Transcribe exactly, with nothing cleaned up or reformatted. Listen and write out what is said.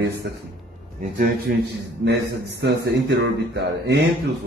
Esse daqui. Então a gente mede essa distância interorbitária entre os